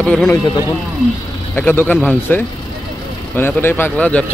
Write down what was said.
উঠানো হয়েছে তখন একটা দোকান ভাঙছে, মানে এতটাই পাগলা যার।